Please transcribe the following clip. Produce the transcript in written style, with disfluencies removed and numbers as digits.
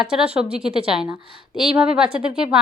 বাচ্চারা সবজি খেতে চায় না। এইভাবে বাচ্চাদেরকে।